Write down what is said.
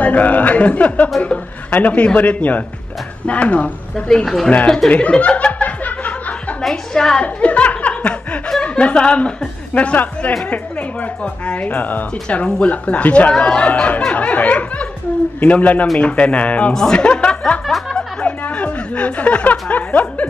Ano favorite nyo? Na ano? Na flavor. Na flavor. Nice shot! Nasama. Nashock siya. Favorite flavor ko ay chicharong bulaklak. Chicharon. Okay. Inom lang ng maintenance. Oo. Pineapple juice ang katapat.